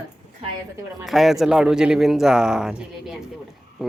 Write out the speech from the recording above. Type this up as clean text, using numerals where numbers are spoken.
खायचं तेवढं मला. खायचं लाडू जिलेबीन झालं. जिलेबी आणि तेवढं.